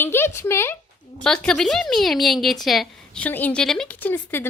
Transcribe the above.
Yengeç mi? Bakabilir miyim yengeçe? Şunu incelemek için istedim.